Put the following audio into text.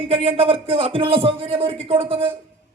കഴിയേണ്ടവർക്ക് അതിനുള്ള സൗകര്യം ഒരുക്കി കൊടുത്തത്.